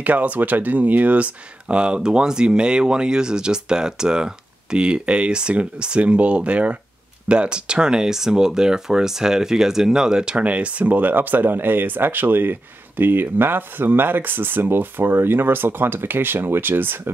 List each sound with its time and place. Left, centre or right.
0.0 s speech: right